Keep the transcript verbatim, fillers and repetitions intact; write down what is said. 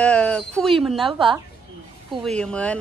खुबैयोमोन ना बाबा? खुबैयोमोन।